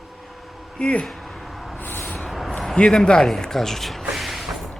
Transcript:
І їдемо далі, як кажуть.